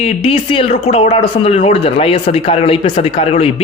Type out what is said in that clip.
DC ಎಲ್ಲರೂ ಕೂಡ ಓಡಾಡೋ ಸಂದರ್ಭದಲ್ಲಿ ನೋಡಿದಾರಲ್ಲ, IAS ಅಧಿಕಾರಿಗಳು, IPS ಅಧಿಕಾರಿಗಳು ಈ.